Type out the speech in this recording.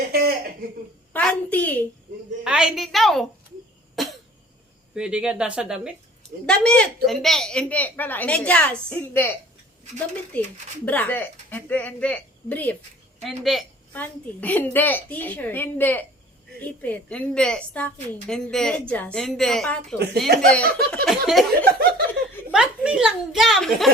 Panty. Ay, hindi daw. Pwede ka daw sa damit. Damit. Hindi, hindi pala. Hindi. Medyas. Hindi. Damit eh. Bra. Hindi, hindi, hindi. Brief. Hindi. Panty. Hindi. T-shirt. Hindi. Ipit. Hindi. Stocking. Hindi. Medyas. Hindi. Sapatos. Hindi. Ba't may langgam?